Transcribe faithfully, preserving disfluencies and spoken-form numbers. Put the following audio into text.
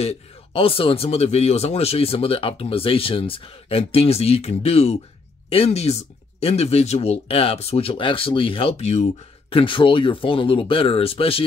Also, in some other videos, I want to show you some other optimizations and things that you can do in these individual apps, which will actually help you control your phone a little better, especially.